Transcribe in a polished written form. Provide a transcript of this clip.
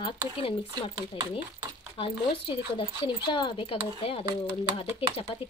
ಹಾಕ್ಬಿಟ್ಟು ನಾನು ಮಿಕ್ಸ್ ಮಾಡ್ಕೊತಾ ಇದ್ದೀನಿ. ಆಲ್ಮೋಸ್ಟ್ ಇದಕ್ಕೊಂದು 10 ನಿಮಿಷ ಬೇಕಾಗುತ್ತೆ. ಅದು ಒಂದು ಅದಕ್ಕೆ ಚಪಾತಿ.